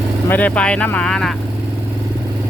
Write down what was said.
ไม่ได้ไปนะหมาน่ะ